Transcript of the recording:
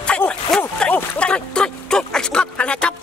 អូអូអូត្រីត្រីជួយអញស្កត់ហើយចាប់។